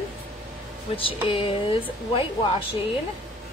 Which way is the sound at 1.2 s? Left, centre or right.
Left.